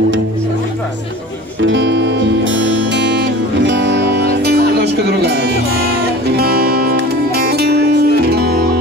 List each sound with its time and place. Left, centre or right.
1.6 s music: right